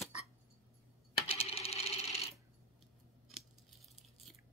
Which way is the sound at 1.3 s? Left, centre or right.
Left.